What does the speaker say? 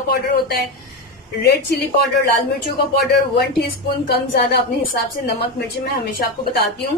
Powder होता है, red chilli powder लाल मिर्चों का पाउडर 1 टीस्पून, कम ज्यादा अपने हिसाब से नमक मिर्ची मैं हमेशा आपको बताती हूँ।